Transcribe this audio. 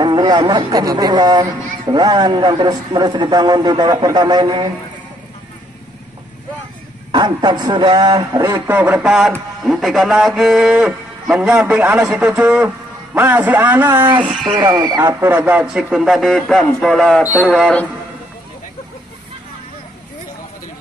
Menyelamatkan bola. Serangan yang terus menerus dibangun di babak pertama ini. Angkat sudah Riko ke depan, hentikan lagi, menyamping Anas itu masih Anas, kurang akurat Sikun tadi dan bola keluar.